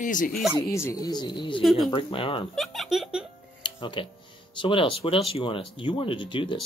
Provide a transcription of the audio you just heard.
Easy, easy, easy, easy, easy. You're gonna break my arm. Okay. So what else? What else you want to? You wanted to do this.